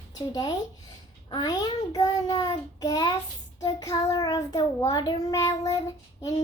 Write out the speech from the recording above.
Today, I am gonna guess the color of the watermelon in.